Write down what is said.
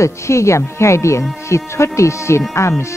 试验遐灵是出自神，抑毋是。